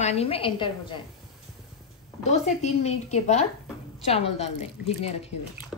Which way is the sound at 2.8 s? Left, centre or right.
Left.